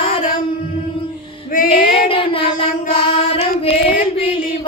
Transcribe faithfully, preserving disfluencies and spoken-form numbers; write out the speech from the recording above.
வேடன் அலங்காரம் வேல்விழி.